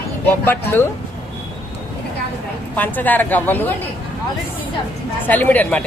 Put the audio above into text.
బొబ్బట్లు, పంచదార గవ్వలు, సలిమిడి అనమాట.